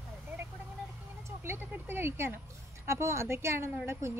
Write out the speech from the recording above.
അതിന്റെ ഇടയ്ക്കൂടെ ഇങ്ങനെ ഇടയ്ക്ക് ഇങ്ങനെ ചോക്ലേറ്റ് ഒക്കെ എടുത്ത് കഴിക്കാനോ. അപ്പോൾ അതൊക്കെയാണ് നമ്മുടെ കുഞ്ഞു.